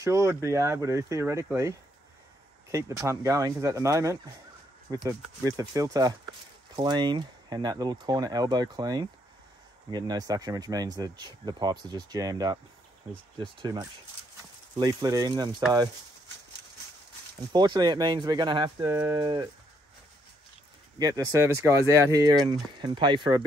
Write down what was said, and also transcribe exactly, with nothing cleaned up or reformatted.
Should be able to theoretically keep the pump going, because at the moment with the with the filter clean and that little corner elbow clean, I'm getting no suction, which means that the pipes are just jammed up. There's just too much leaf litter in them. So unfortunately it means we're gonna have to get the service guys out here and, and pay for a